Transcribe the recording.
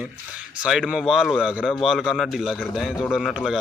Side में वाल होया करे, वाल का नट ढीला कर दें, थोड़ा नट लगा।